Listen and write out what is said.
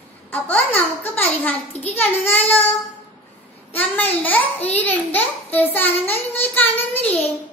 അപ്പോ നമുക്ക് പരിഹാരത്തേക്ക് കടന്നാലോ? നമ്മളുടെ ഈ രണ്ട് സാധനങ്ങൾ നിങ്ങൾ കാണുന്നില്ലേ?